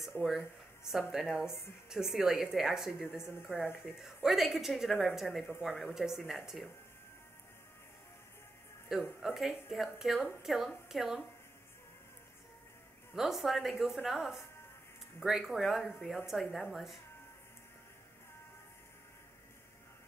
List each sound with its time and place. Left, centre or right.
0.2 s speech: centre
0.8 s a woman's voice: centre
3.2 s speech: left
3.8 s a woman's voice: centre
8.8 s a woman's voice: centre
13.1 s a woman's voice: centre